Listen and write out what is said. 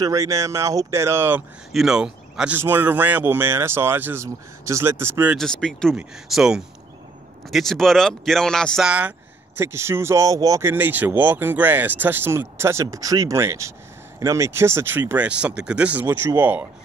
Right now, man. I hope that, you know, I just wanted to ramble, man. That's all. I just let the spirit just speak through me. So get your butt up, get on outside, take your shoes off, walk in nature, walk in grass, touch a tree branch. You know what I mean? Kiss a tree branch, something, because this is what you are.